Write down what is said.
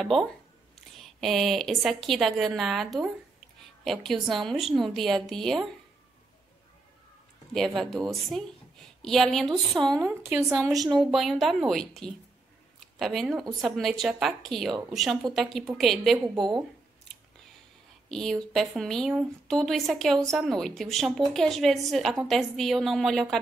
Bom? Esse aqui da Granado é o que usamos no dia a dia, de erva doce. E a linha do sono que usamos no banho da noite. Tá vendo? O sabonete já tá aqui, ó. O shampoo tá aqui porque derrubou. E o perfuminho, tudo isso aqui eu uso à noite. O shampoo que às vezes acontece de eu não molhar o cabelo.